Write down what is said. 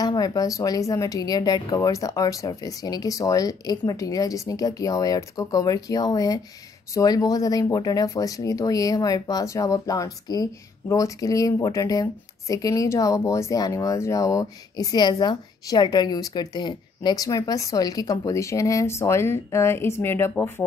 हमारे पास soil is a material that covers the earth surface, यानी कि सॉइल एक मटीरियल जिसने क्या किया हुआ है, अर्थ को कवर किया हुआ है। सॉइल बहुत ज़्यादा इंपॉर्टेंट है। फर्स्टली तो ये हमारे पास जो है वो प्लांट्स की ग्रोथ के लिए इंपॉर्टेंट है। सेकेंडली जो है वो बहुत से एनिमल्स जो है वो इसे as a shelter use करते हैं। नेक्स्ट हमारे पास सॉइल की कंपोजिशन है। Soil is made up of